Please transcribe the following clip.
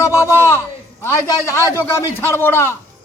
বাবা, আজ আজ আজ ওকে আমি ছাড়বো না।